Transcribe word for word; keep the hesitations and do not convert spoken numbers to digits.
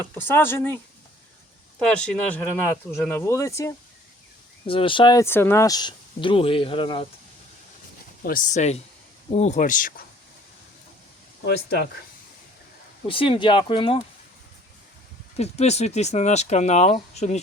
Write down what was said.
Посаджений. Перший наш гранат вже на вулиці. Залишається наш другий гранат. Ось цей у горщику. Ось так. Усім дякуємо. Підписуйтесь на наш канал, щоб нічого.